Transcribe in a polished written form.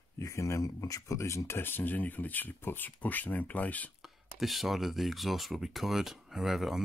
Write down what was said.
You can then, once you put these intestines in, you can literally push them in place. This side of the exhaust will be covered. However, on